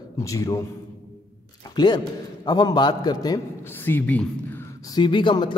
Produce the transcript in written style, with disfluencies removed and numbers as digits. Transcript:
0। Clear. अब हम बात करते हैं CB। CB का मतलब।